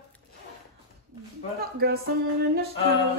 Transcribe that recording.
Girl, someone in this.